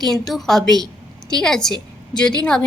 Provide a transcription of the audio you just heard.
কিন্তু হবেই, ঠিক আছে? যদি নভেম্বর।